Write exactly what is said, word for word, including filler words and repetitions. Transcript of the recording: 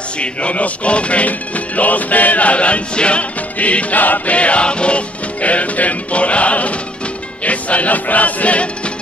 Si no nos cogen los de la lancha y capeamos el temporal. Esa es la frase.